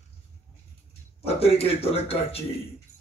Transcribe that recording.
பத்திரிகை தொலைக்காட்சி.